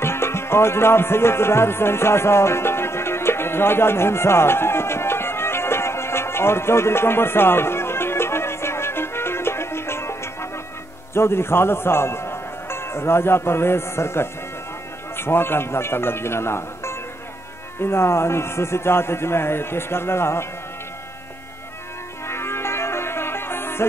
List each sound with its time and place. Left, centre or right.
0.0 s music: left
11.1 s a man's voice: left
22.3 s music: left